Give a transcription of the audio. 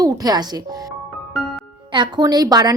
উঠে আসে। এখন এই বারান্দা।